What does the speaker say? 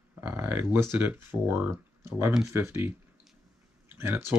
I listed it for $11.50, and it sold.